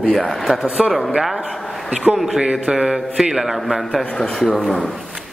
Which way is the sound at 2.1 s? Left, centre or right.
Centre.